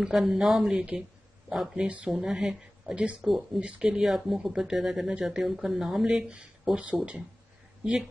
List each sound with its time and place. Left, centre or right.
0.0 s speech: centre
3.7 s speech: centre
4.0 s a woman's voice: centre